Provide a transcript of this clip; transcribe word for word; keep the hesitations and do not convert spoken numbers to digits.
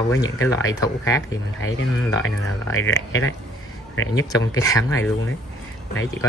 Với những cái loại thụ khác thì mình thấy cái loại này là loại rẻ đấy, rẻ nhất trong cái đám này luôn đấy. Đấy, chỉ có.